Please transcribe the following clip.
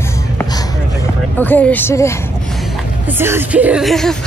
Okay, решили сделать перерыв.